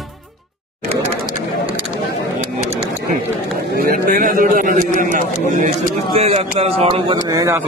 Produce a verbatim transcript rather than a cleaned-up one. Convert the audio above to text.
ఎట్టయినా చూడు అన్నాడు. చూస్తే చేస్తారు, చూడకపోతే ఏం చేస్తారు.